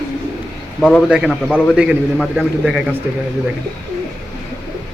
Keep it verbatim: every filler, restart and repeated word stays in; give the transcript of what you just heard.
ভালোভাবে দেখেন, আপনার ভালোভাবে দেখে নেবেন। এই মাদিটা আমি একটু দেখাই কাছ থেকে, এই যে দেখেন।